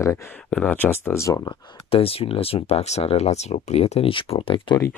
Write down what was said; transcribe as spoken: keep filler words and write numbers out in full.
În această zonă. Tensiunile sunt pe axa relațiilor prietenici, protectorii.